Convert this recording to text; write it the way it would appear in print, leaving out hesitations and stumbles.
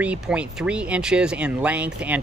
3.3 inches in length and